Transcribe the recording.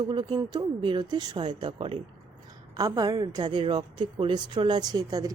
কিন্তু বেরোতে সহায়তা করে। আবার যাদের রক্তে কোলেস্ট্রল আছে তাদের।